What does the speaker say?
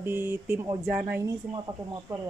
Di tim Ojana ini semua pakai motor ya.